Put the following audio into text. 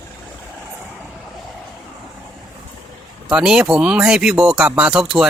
ตอนนี้ผมให้พี่โบกลับมาทบทวน